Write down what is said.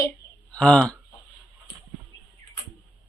हाँ।